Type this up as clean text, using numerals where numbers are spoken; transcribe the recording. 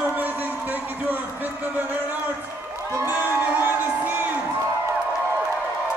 Amazing. Thank you to our fifth member, Aaron Arts, the man behind the scenes.